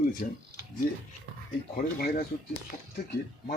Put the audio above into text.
বলেছেন যে এই খড়ের ভাইরাস হচ্ছে সব থেকে।